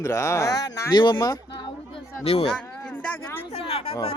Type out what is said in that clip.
ನೀವಮ್ಮ, ನೀವು?